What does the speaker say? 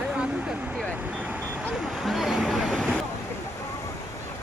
അത് മാത്രം സത്യമായിരുന്നു.